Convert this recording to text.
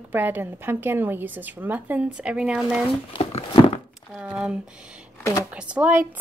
Bread and the pumpkin. We use this for muffins every now and then. Thing of Crystal Lights.